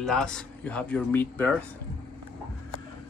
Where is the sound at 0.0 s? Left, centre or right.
Centre.